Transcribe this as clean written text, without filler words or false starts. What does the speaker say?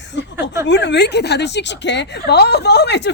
오늘 왜 이렇게 다들 씩씩해? 마음에 좀.